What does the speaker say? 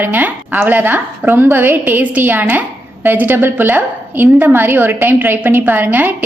பாருங்க, அவ்வளோதான். ரொம்பவே டேஸ்டியான வெஜிடபிள் புலாவ். இந்த மாதிரி ஒரு டைம் ட்ரை பண்ணி பாருங்க.